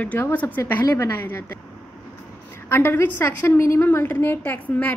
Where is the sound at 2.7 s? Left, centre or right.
Left.